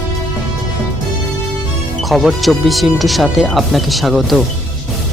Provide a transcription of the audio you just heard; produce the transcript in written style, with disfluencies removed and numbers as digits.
খবর 24 ইন্টুর সাথে আপনাকে স্বাগত।